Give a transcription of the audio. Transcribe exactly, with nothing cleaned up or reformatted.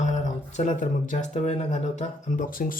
पाहणार आहोत. चला तर मग, जास्त वेळ न घालवता अनबॉक्सिंग.